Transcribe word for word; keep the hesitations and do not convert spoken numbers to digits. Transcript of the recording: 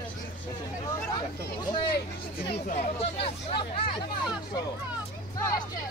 Rzucaj.